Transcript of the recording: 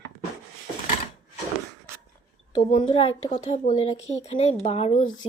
তো বন্ধুরা, আরেকটা কথা বলে রাখি, এখানে 12